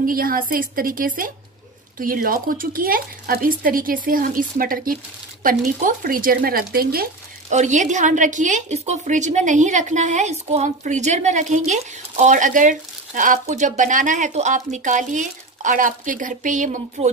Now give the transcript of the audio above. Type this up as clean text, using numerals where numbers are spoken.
यहाँ से इस तरीके से, तो ये लॉक हो चुकी है। अब इस तरीके से हम इस मटर की पन्नी को फ्रीजर में रख देंगे। और ये ध्यान रखिए, इसको फ्रिज में नहीं रखना है, इसको हम फ्रीजर में रखेंगे। और अगर आपको जब बनाना है तो आप निकालिए और आपके घर पे ये।